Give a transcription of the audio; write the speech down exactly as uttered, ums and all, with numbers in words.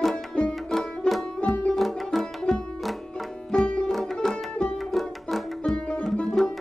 (no speech)